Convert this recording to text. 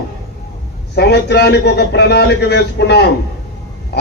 సంవత్సరానికి ఒక ప్రణాళిక వేసుకున్నాం.